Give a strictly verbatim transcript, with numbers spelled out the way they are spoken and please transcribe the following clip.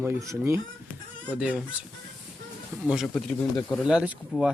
Думаю, що ні. Подивимося. Може, потрібно до короля десь купувати.